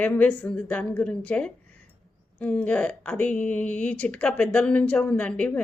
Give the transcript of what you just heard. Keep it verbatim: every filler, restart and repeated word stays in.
భయం వేస్తుంది దాని గురించే. ఇంకా అది ఈ చిట్కా పెద్దల నుంచే ఉందండి.